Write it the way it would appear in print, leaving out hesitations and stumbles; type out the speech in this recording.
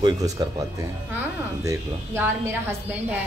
कोई खुश कर पाते हैं। हाँ। देख लो। यार, मेरा हस्बैंड है।